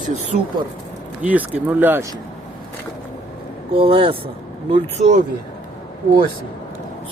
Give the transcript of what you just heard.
Супер, диски нулячі. Колеса нульцові, осі.